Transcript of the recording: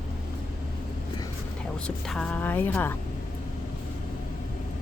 แถวสุดท้ายค่ะ